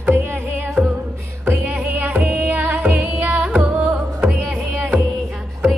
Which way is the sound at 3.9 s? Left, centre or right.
Centre.